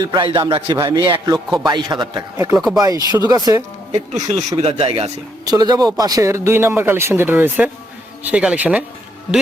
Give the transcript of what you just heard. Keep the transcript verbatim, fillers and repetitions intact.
Price দাম রাখছি ভাই আমি এক লক্ষ বাইশ হাজার টাকা। এক লক্ষ বাইশ, সুযোগ আছে? একটু সুযোগ সুবিধার জায়গা আছে। চলে যাব পাশের দুই নাম্বার কালেকশন যেটা রয়েছে সেই কালেকশনে। দুই।